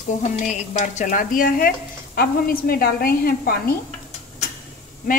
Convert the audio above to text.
को हमने एक बार चला दिया है। अब हम इसमें डाल रहे हैं पानी। मैं